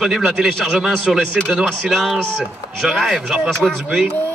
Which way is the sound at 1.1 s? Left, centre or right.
Centre.